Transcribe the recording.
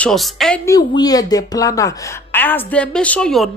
Anywhere they plan am, as they mention your.